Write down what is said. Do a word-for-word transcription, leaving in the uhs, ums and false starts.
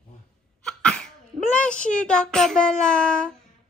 Bless you, Doctor Bella.